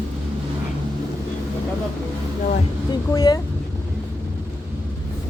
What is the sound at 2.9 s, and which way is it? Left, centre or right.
Speech, centre.